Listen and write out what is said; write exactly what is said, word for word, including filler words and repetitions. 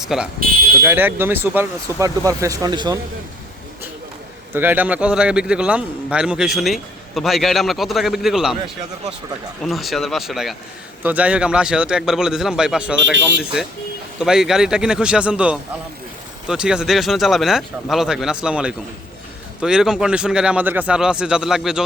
করা। তো গাড়িটা একদমই super super duper fresh condition. তো গাড়িটা আমরা কত টাকা বিক্রি করলাম ভাইয়ের মুখেই শুনি। তো ভাই, গাড়িটা আমরা কত টাকা বিক্রি করলাম? উনআশি হাজার পাঁচশো টাকা। উনআশি হাজার পাঁচশো টাকা। তো যাই হোক, আমরা আশি হাজার টাকা একবার বলে দিয়েছিলাম, ভাই পাঁচশো হাজার টাকা কম দিছে। তো ভাই, গাড়িটা কিনে খুশি আছেন তো? আলহামদুলিল্লাহ। তো ঠিক আছে, দেখে শুনে চালাবেন, হ্যাঁ, ভালো থাকবেন, আসসালামু আলাইকুম। তো এরকম কন্ডিশন গাড়ি আমাদের কাছে আরও আছে, যাদের লাগবে।